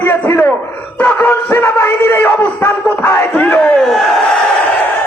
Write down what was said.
দিয়েছিল, তখন সেনাবাহিনীর এই অবস্থান কোথায় ছিল?